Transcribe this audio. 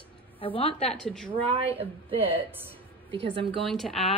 I want that to dry a bit because I'm going to add